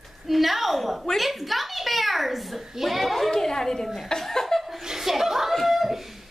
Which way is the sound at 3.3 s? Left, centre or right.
Centre.